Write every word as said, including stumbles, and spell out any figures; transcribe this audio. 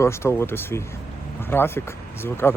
Влаштовувати свій графік, звикати.